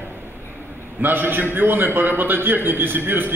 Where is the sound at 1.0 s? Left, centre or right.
Right.